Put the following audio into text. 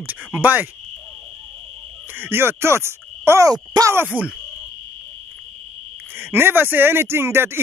By your thoughts. Oh, powerful. Never say anything that